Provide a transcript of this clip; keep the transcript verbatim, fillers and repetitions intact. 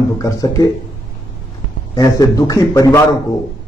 कर सके। ऐसे दुखी परिवारों को।